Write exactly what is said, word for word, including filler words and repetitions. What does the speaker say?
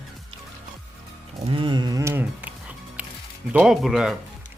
Mm. Dobre.